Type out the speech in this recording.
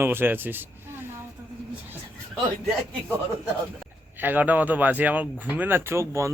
বসে আছিস। 11টা মতো বাজে, আমার ঘুমে না চোখ বন্ধ।